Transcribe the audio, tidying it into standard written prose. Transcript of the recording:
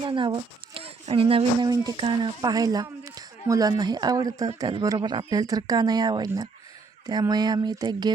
आणावं आणि नवीन नवीन ठिकाणं पाहायला मुलांनाही आवडतं, त्याचबरोबर आपल्याला तर का नाही आवडणार. त्यामुळे आम्ही ते.